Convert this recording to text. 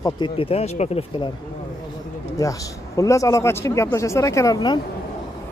Qolibdi yetib, шпаклёвка lar. Yaxshi. Xullas, aloqa chiqib gaplashasizlar akalar bilan.